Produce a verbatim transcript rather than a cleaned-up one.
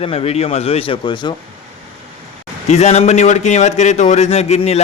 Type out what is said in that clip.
તમે વિડીયોમાં જોઈ શકો છો. ત્રીજા નંબરની વડકીની વાત કરીએ તો ઓરિજિનલ ગીરની.